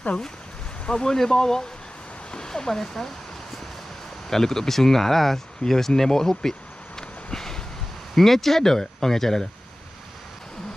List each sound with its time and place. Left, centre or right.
0.8 s speech: centre
4.3 s speech: centre
7.0 s a sound: centre
8.1 s speech: centre